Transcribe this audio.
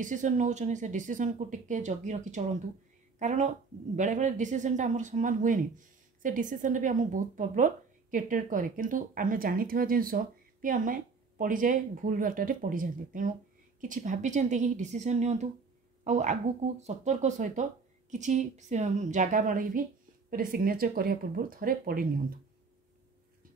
Decision ନେଉଛନ୍ତି, ସେ ଡିସିସନ୍କୁ ଟିକେ ଜଗି ରଖି ଚଳନ୍ତୁ, କାରଣ ବେଳେବେଳେ ଡିସିସନ୍ଟା ଆମର ସମାନ ହୁଏନି। ସେ ଡିସିସନ୍ରେ ବି ଆମକୁ ବହୁତ ପ୍ରୋବ୍ଲେମ୍ କ୍ରିଏଟେଡ଼୍ କରେ, କିନ୍ତୁ ଆମେ ଜାଣିଥିବା ଜିନିଷ ବି ଆମେ ପଡ଼ିଯାଏ, ଭୁଲ ବାଟରେ ପଡ଼ିଯାଆନ୍ତି। ତେଣୁ କିଛି ଭାବିଚିନ୍ତି ହିଁ ଡିସିସନ୍ ନିଅନ୍ତୁ ଆଉ ଆଗକୁ ସତର୍କ ସହିତ କିଛି ଜାଗା ବାଡ଼ି ବି ସିଗ୍ନେଚର୍ କରିବା ପୂର୍ବରୁ ଥରେ ପଢ଼ି ନିଅନ୍ତୁ।